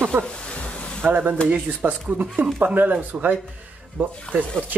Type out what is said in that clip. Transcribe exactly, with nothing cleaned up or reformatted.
Ale będę jeździł z paskudnym panelem, słuchaj, bo to jest odcięte.